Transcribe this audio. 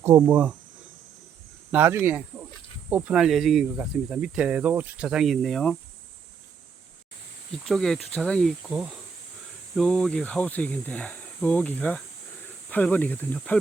그 뭐 나중에 오픈할 예정인 것 같습니다. 밑에도 주차장이 있네요. 이쪽에 주차장이 있고 여기가 하우스인데 여기가 8번이거든요.